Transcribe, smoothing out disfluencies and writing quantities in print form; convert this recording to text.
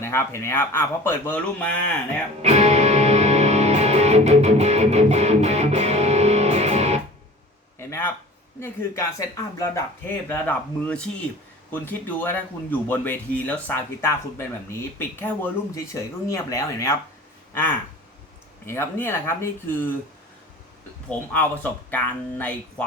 นะครับ เห็นไหมครับพอเปิด volume มานะครับ เห็นไหมครับ นี่คือการ setup ระดับเทพระดับมืออาชีพ คุณคิดดูว่าถ้าคุณอยู่บนเวทีแล้ว sound กีตาร์คุณเป็นแบบนี้ ปิดแค่ volume เฉยๆก็เงียบแล้วเห็นไหมครับ เห็นครับนี่แหละครับนี่คือ ผมเอาประสบการณ์ในคว